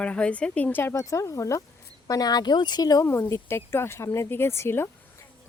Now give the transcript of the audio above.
করা হয়েছে, 3-4 বছর হলো। মানে আগেও ছিল মন্দিরটা, একটু সামনের দিকে ছিল।